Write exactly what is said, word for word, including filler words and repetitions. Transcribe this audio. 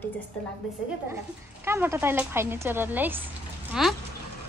जस्तो लाग्दैछ क्या तँलाई। कहाँबाट तैँले खैनी चोरेर ल्याइस्? हँ?